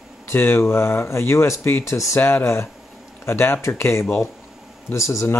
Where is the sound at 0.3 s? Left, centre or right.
Left.